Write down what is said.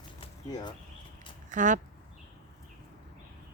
นี่เหรอ ครับ